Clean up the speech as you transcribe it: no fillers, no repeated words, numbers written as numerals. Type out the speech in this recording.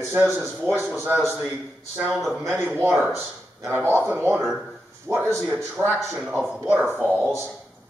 It says his voice was as the sound of many waters. And I've often wondered, what is the attraction of waterfalls?